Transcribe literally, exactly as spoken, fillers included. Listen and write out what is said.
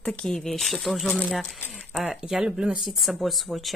Такие вещи тоже у меня. Я люблю носить с собой свой чай.